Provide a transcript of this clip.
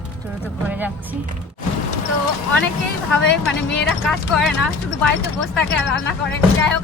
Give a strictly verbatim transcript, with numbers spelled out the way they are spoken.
টোটোতে করে যাচ্ছি। তো অনেকেই ভাবে মানে মেয়েরা কাজ করে না, শুধু বাড়িতে বসে থাকে আর রান্না করে। যাই হোক।